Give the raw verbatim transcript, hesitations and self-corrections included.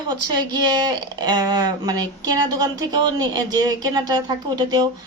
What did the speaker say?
হচ্ছে গিয়ে মানে কেনা দোকান থেকেও যে কেনাটা থাকে ওটাতেও।